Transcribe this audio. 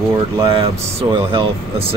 Ward Labs soil health assessment.